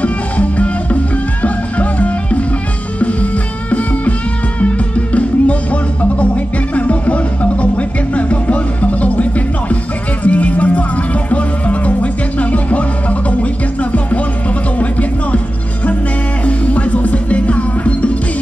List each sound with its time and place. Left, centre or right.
0.0 s music: left
4.6 s music: left
6.7 s music: left
14.8 s music: left
16.4 s music: left